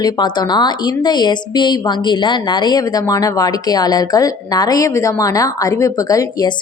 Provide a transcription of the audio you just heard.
பார்த்தோன்னா இந்த எஸ்பிஐ வங்கியில் நிறைய விதமான வாடிக்கையாளர்கள், நிறைய விதமான அறிவிப்புகள்.